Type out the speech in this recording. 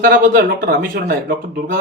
पुरस्काराबद्दल doctor Rameshwar Naik, doctor Durga.